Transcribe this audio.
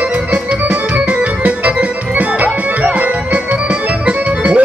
(no speech)